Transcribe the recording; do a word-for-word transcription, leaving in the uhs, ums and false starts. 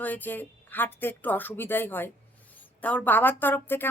হয়েছে, হাঁটতে একটু অসুবিধাই হয়। তা ওর বাবার তরফ থেকে।